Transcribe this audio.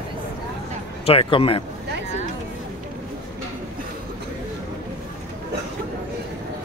Cioè, con me.